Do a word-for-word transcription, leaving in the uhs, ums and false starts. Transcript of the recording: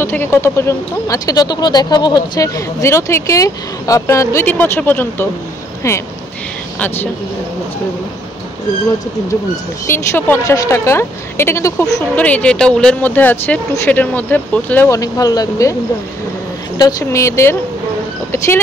থেকে কত পর্যন্ত? আজকে যতগুলো দেখাবো হচ্ছে জিরো থেকে আপনার দুই তিন বছর পর্যন্ত। হ্যাঁ, আচ্ছা, এগুলো হচ্ছে তিনশো পঞ্চাশ। তিনশো পঞ্চাশ টাকা। এটা কিন্তু খুব সুন্দর, এই যে এটা উলের মধ্যে আছে, টু শেডের মধ্যে, পরলেও অনেক ভালো লাগবে। এটা হচ্ছে মেয়েদের, ওকে, ছেলে।